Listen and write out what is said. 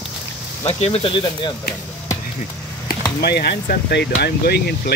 నాకేమీ తెలియదండి అంటారు. My hands are tied, I'm going in flight.